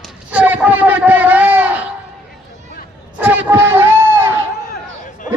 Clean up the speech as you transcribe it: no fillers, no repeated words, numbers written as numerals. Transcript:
చెప్పమంటారా? చెప్పాలా?